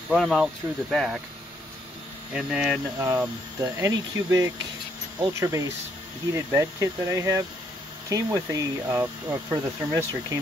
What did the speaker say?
Run them out through the back, and then the Anycubic Ultrabase heated bed kit that I have came with a for the thermistor, came